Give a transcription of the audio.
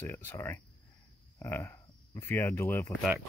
Sorry. If you had to live with that